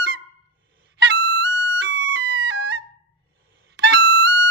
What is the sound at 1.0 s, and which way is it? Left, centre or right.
Music, right.